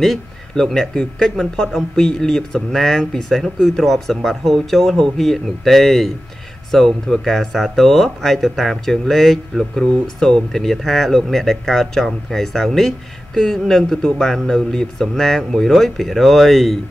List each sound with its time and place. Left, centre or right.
0.0 s speech: centre